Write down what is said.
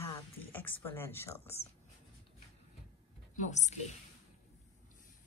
Have the exponentials, mostly.